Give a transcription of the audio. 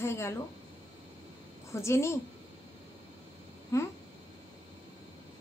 গেল? খোঁজেনি? হুম।